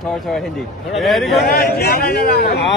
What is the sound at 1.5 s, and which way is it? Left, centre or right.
A man's voice, left.